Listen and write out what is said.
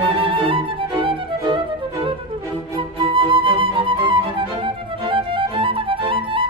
(no speech)